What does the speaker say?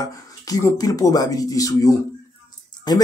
ki gon pil pwobabilite sou yo.